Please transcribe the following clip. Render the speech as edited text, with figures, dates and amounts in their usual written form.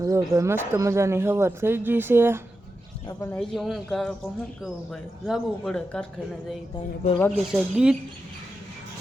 જો ભાઈ, મસ્ત મજાની હવા થઈ ગઈ છે. આપણને હજી હું પણ શું કેવું ભાઈ, જાગવું પડે કારખાને જઈ ત્યાં. ભાઈ, વાગે છે ગીત.